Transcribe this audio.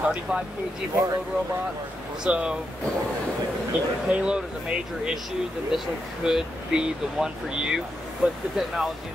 35 kg payload robot. So if payload is a major issue, then this one could be the one for you. But the technology